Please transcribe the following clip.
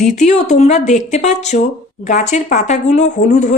দ্বিতীয়, তোমরা দেখতে পাচ্ছ গাছের পাতাগুলো হলুদ হয়ে।